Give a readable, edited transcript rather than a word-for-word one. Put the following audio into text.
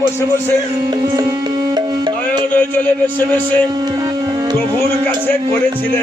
বসে বসে নয়ন জলে বেসে বেসে প্রভুর কাছে করেছিলেন।